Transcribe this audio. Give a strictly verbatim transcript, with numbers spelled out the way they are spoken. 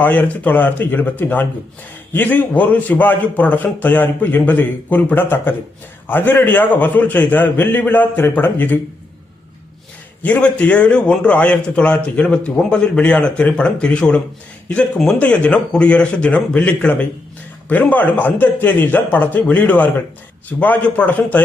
ஆயிரத்தி தொள்ளாயிரத்தி எழுபத்தி நான்கு. இது ஒரு சிவாஜி புரொடக்ஷன் தயாரிப்பு என்பது குறிப்பிடத்தக்கது. அதிரடியாக வசூல் செய்த வெள்ளி விழா திரைப்படம் இது. இருபத்தி ஏழு ஒன்று ஆயிரத்தி தொள்ளாயிரத்தி எழுபத்தி ஒன்பதில் வெளியான திரைப்படம் திரிசூலம். இதற்கு முந்தைய தினம் குடியரசு தினம், வெள்ளிக்கிழமை. பெரும்பாலும் அந்த தேதியில் தான் படத்தை வெளியிடுவார்கள். சிவாஜி புரொடக்ஷன்.